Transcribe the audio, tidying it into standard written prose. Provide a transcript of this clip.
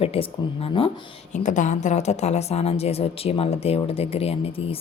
పెట్టేసుకుంటున్నాను. ఇంకా దాని తర్వాత తల స్నానం చేసి వచ్చి మళ్ళీ దేవుడి దగ్గర అన్నీ తీసి.